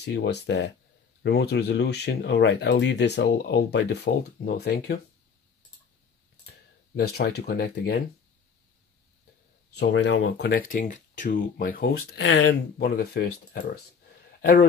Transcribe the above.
See what's there. Remote resolution. All right, I'll leave this all by default. No, thank you. Let's try to connect again. So right now I'm connecting to my host, and one of the first errors. Error.